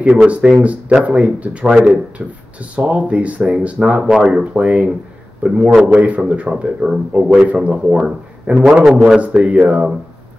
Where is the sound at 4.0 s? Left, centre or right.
Centre.